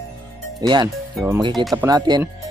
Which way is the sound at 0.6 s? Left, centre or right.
Centre.